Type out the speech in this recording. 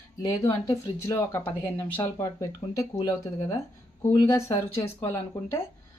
లేదు అంటే ఫ్రిడ్జ్లో ఒక 15 నిమిషాల పాటు పెట్టుకుంటే కూల్ అవుతుంది కదా. కూల్గా సర్వ్ చేసుకోవాలనుకుంటే.